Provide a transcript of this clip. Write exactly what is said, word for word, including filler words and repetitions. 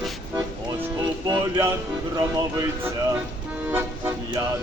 Ось у полях громовиця, я.